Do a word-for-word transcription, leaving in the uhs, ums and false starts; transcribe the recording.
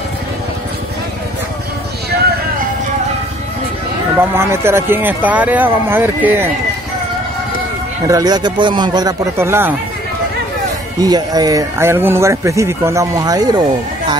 Nos vamos a meter aquí en esta área, vamos a ver qué en realidad qué podemos encontrar por estos lados. Y eh, hay algún lugar específico donde vamos a ir o